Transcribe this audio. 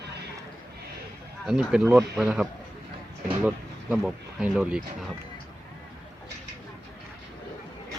อันนี้เป็นรถไว้นะครับ เป็นรถระบบไฮดรอลิกนะครับ